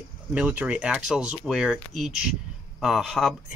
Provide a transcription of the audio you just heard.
Military axles where each hub